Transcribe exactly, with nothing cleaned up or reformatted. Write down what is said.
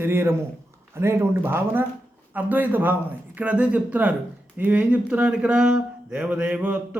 శరీరము అనేటువంటి భావన అద్వైత భావన. ఇక్కడ అదే చెప్తున్నారు. నీవేం చెప్తున్నారు ఇక్కడ? దేవదేవోత్తమ.